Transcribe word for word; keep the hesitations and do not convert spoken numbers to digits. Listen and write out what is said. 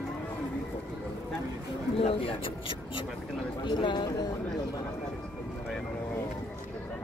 Los ilagan.